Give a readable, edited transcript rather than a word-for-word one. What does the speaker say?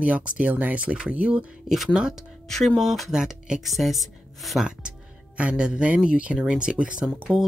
The oxtail nicely for you. If not, trim off that excess fat, and then you can rinse it with some cold